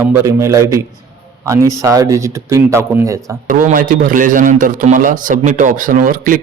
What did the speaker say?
Number, email ID आणि 6 digit pin टाकून घ्यायचा. सर्व माहिती भरल्याच्या नंतर तुम्हाला सबमिट ऑप्शनवर क्लिक.